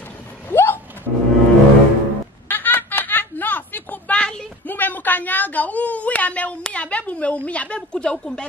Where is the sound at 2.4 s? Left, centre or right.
Left.